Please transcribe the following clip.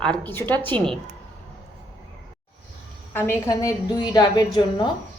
আর কিছুটা চিনি। আমি এখানে 2 ডাবের জন্য